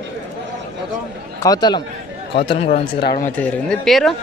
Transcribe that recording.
కౌతాళం గ్రౌండ్స్కి రావడం అయితే జరిగింది. పేరు?